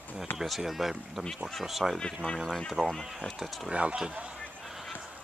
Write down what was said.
Tobias Hedberg dömdes bort för offside, vilket man menar inte var, men 1-1 står i halvtid.